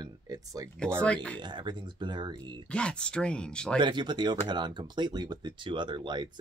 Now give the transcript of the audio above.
It's like blurry. It's like, everything's blurry. Yeah, it's strange. Like, but if you put the overhead on completely with the two other lights,